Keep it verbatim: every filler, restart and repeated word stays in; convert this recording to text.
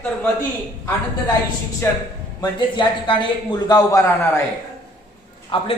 तर मधी आनंददायी शिक्षण म्हणजेच या ठिकाणी एक मुलगा उभा राहणार आहे. आपले.